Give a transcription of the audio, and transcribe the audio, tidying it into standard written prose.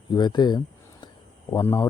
ఇవైతే 1 అవర్.